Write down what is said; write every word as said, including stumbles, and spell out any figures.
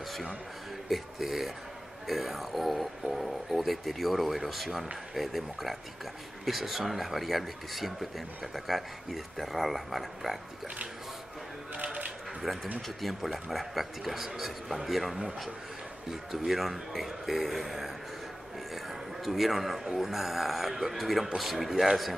Este, eh, o, o, o deterioro o erosión eh, democrática. Esas son las variables que siempre tenemos que atacar y desterrar las malas prácticas. Durante mucho tiempo las malas prácticas se expandieron mucho y tuvieron, este, eh, tuvieron, una, tuvieron posibilidades en